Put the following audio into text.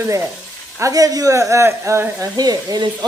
That. I gave you a hint, and it's